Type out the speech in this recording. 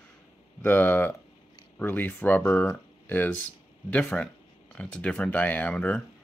The relief rubber is different. It's a different diameter.